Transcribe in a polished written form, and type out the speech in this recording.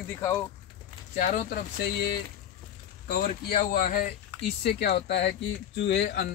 दिखाओ, चारों तरफ से ये कवर किया हुआ है। इससे क्या होता है कि चूहे अंदर।